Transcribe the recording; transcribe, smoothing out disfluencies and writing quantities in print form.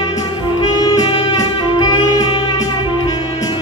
(no speech)